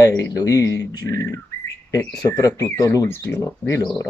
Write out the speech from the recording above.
Luigi e soprattutto l'ultimo di loro.